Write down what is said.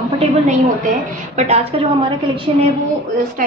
Comfortable नहीं होते हैं। बट आज का जो हमारा कलेक्शन है वो स्टाइल।